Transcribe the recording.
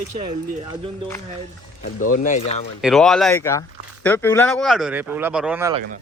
Healthy अजून दोन आहेत. दोन नाही जाम. हिरवा आला आहे का? ते पिवला नको काढू रे, पिवला बरोबर नाही लागणार.